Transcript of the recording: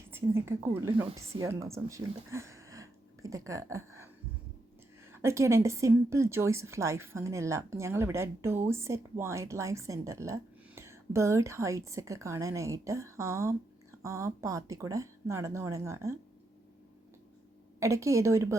ചേച്ചീനെയൊക്കെ കൂടുതൽ നോട്ടീസ് ചെയ്യാറുണ്ടോ സംശയമുണ്ട്. അതൊക്കെയാണ് എന്റെ simple Joyce of life. അങ്ങനെയല്ല. ഞങ്ങളിവിടെ Dorset wild life സെൻറ്ററിൽ ബേർഡ് ഹൈറ്റ്സ് ഒക്കെ കാണാനായിട്ട് ആ പാത്തിൽ കൂടെ നടന്നു തുടങ്ങുകയാണ്. ഇടയ്ക്ക് ഏതോ ഒരു